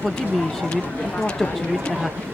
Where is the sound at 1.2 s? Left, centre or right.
Left.